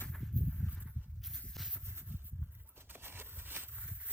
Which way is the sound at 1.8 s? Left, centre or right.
Right.